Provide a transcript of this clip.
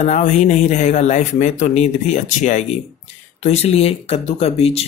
तनाव ही नहीं रहेगा लाइफ में तो नींद भी अच्छी आएगी। तो इसलिए कद्दू का बीज।